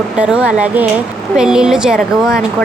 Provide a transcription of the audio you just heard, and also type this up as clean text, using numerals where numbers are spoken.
పుట్టరు, అలాగే పెళ్లిళ్ళు జరగవు అని కూడా.